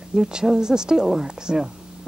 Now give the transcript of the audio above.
You chose the steelworks. Yeah.